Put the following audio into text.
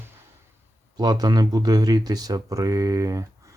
Плата не буде грітися при.